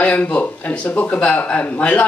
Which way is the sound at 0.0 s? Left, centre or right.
Centre.